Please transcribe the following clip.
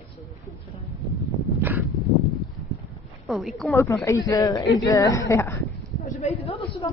Oh, ik kom ook nog even, ja. Nou, ze weten wel dat ze dan.